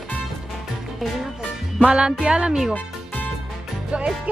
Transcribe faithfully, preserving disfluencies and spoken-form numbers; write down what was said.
Manantial, amigo. Es que